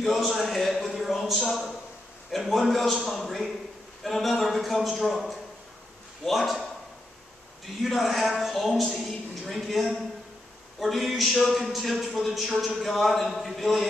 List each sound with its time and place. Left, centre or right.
0.0 s a man's voice: centre
6.2 s a man's voice: centre
7.8 s a man's voice: centre